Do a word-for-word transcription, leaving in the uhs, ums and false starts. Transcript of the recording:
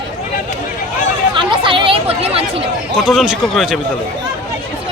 আমরা স্যারের এই বদলি মানছি না। কতজন শিক্ষক রয়েছে বিদ্যালয়ে?